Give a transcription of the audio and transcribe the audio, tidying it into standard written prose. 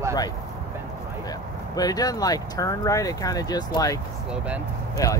Right. Bend right. Yeah. But it didn't like turn right, it kind of just like slow bend. Yeah.